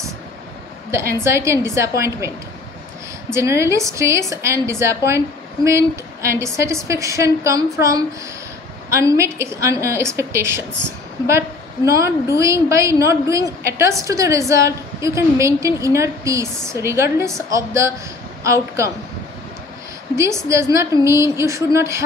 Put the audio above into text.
The anxiety and disappointment. Generally, stress and disappointment and dissatisfaction come from unmet expectations. But by not doing attached to the result, you can maintain inner peace regardless of the outcome. This does not mean you should not have.